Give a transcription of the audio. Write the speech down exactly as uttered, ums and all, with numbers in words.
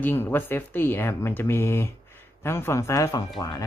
ยิงหรือว่า safety นะครับ มันจะมีทั้งฝั่งซ้ายและฝั่งขวานะ